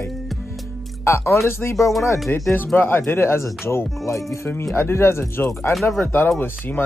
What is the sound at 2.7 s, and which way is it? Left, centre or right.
Speech, left.